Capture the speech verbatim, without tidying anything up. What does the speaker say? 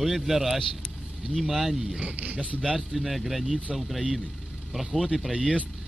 Для Раши. Внимание! Государственная граница Украины. Проход и проезд.